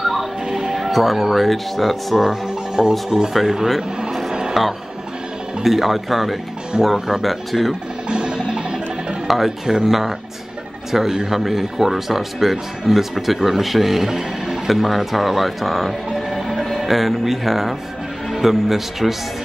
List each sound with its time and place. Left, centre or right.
0.0 s music: centre
2.1 s speech: centre
4.3 s a sound: right
5.6 s speech: centre
8.1 s music: right
9.3 s a man's voice: centre
14.7 s speech: centre
16.1 s music: centre
18.3 s speech: centre